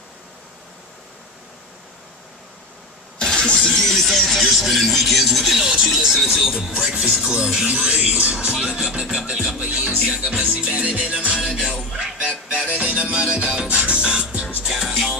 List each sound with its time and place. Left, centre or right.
3.2 s vehicle: centre
3.7 s music: centre
5.6 s speech: centre
7.2 s speech: centre
9.6 s music: right
11.3 s speech: centre
11.6 s music: right
14.6 s music: centre